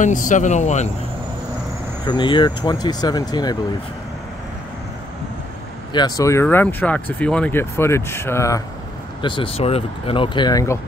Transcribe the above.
701 from the year 2017, I believe. Yeah, so your REMtracks, if you want to get footage, this is sort of an okay angle.